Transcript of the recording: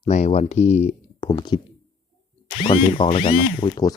ในวันที่ผมคิด คอนเทนต์ออกแล้วกันเนาะโอ้ยโทร